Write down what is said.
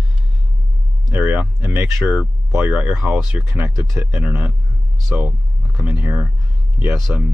Area, and make sure while you're at your house you're connected to internet. So I come in here. Yes, I'm.